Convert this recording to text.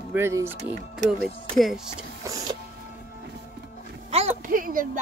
Brother's getting COVID test. I don't put in the.